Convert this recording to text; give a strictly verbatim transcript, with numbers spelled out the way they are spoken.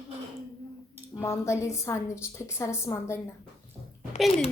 Mandalin sandviç. Tek arası mandalina. Ben de.